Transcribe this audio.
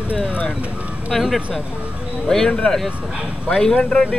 500, sir. 500. Yes, sir. 500.